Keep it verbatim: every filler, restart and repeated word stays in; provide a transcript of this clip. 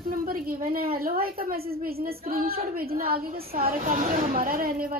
Number given है, hello hi का message भेजना, स्क्रीनशॉट भेजना, आगे का सारा काम जो हमारा रहने वाला।